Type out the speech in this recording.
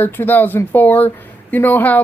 2004. You know how